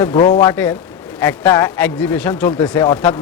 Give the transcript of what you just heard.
গ্রোওয়াটের একটা এক্সিবিশন চলতেছে, অর্থাৎ।